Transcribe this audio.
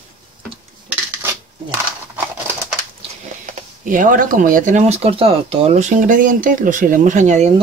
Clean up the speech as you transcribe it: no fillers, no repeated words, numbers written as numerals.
Ya. Y ahora, como ya tenemos cortado todos los ingredientes, los iremos añadiendo.